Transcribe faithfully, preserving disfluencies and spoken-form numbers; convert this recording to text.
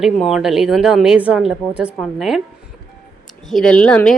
Model. இது வந்து அமேசானில் பர்ச்சேஸ் பண்ணேன். இது எல்லாமே.